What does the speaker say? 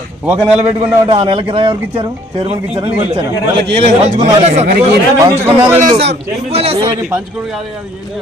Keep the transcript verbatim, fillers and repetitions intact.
ఒక నెల పెట్టుకుంటామంటే ఆ నెల కిరాయి ఎవరికి ఇచ్చారు? చైర్మన్కి ఇచ్చారా, నీకు ఇచ్చారా? పంచుకున్నారు, పంచుకున్నారు వీళ్ళు. పంచుకుడు కాదు.